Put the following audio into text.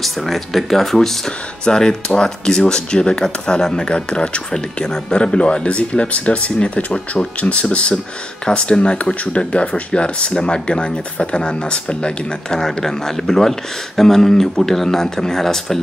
ዩናይትድ ደጋፊዎች ዛሬ ጠዋት ጊዜ ወስጄ በቀጥታ ላነጋግራችሁ ፈልጌ ነበር ብለዋል። እዚህ ክለብ ስደርስ የተጫዋቾችን ስብስብ ከአስደናቂዎቹ ደጋፊዎች ጋር ስለማገናኘት ፈተናና አስፈላጊነት ተናግረናል ብሏል። እመኑኝ፣ ይህ ቡድን እናንተ ምን ያህል አስፈላጊ